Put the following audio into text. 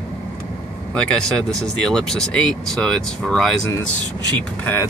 Like I said, this is the Ellipsis 8, so it's Verizon's cheap pad.